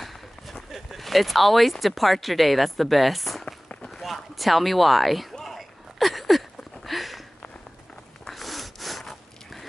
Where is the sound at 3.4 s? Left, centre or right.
Centre.